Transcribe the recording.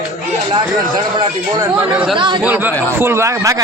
ફૂલ ફૂલ બાકા.